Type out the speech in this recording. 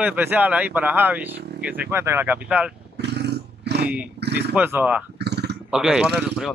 Especial ahí para Javis, que se encuentra en la capital y dispuesto a responder sus preguntas.